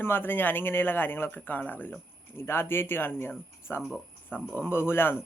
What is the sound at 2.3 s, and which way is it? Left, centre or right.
Speech, left.